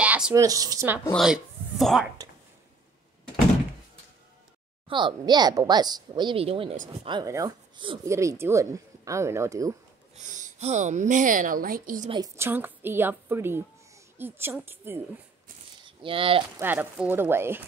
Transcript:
Ass smell like fart. Oh, yeah, but what you be doing this? I don't know. We gotta be doing. I don't know, dude. Oh, man, I like eat my chunk fruity. Eat chunky food. Yeah, I gotta pull it away.